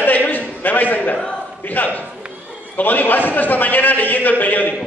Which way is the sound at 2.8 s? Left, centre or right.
Left.